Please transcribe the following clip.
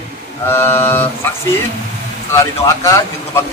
Saksi setelah didoakan.